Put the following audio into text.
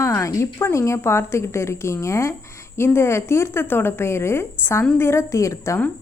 இப்போ நீங்கள் பார்த்துக்கிட்டு இருக்கீங்க. இந்த தீர்த்தத்தோட பேர் சந்திர தீர்த்தம்.